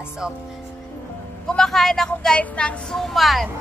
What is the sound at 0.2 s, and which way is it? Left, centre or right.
Speech, centre.